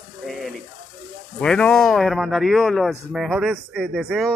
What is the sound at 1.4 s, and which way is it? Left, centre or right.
A man's voice, centre.